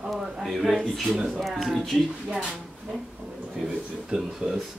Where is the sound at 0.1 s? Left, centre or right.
Centre.